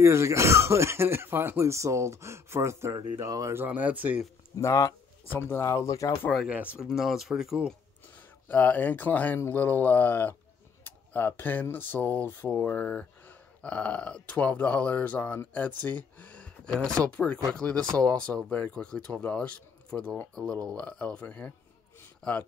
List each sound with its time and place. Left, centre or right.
0.0 s speech: right
3.3 s speech: right
3.5 s speech: right
4.6 s speech: left
5.2 s speech: left
5.6 s speech: left
6.5 s speech: centre
7.0 s speech: centre
8.5 s a man's voice: left